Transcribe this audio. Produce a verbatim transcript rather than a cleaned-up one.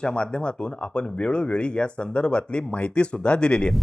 माध्यमातून आपण वेळोवेळी या संदर्भातली माहिती सुद्धा दिलेली आहे.